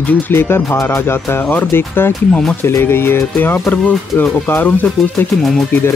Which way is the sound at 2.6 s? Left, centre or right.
Left.